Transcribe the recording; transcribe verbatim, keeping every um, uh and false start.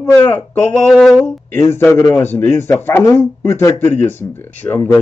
뭐야, 고마워. 인스타그램 하신데 인스타 팔로우 부탁드리겠습니다. 정말.